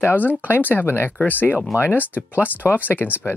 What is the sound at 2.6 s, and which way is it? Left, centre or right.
Speech, left.